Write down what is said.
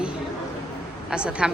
Asa tham.